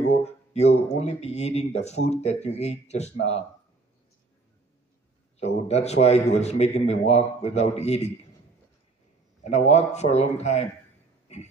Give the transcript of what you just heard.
You'll only be eating the food that you ate just now. So that's why he was making me walk without eating. And I walked for a long time.